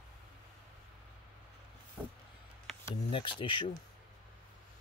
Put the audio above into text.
The next issue.